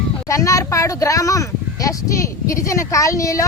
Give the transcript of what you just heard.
చెన్నారపాడు గ్రామం ఎస్టీ గిరిజన కాలనీలో.